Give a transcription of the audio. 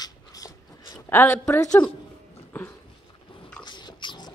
Ale prečo?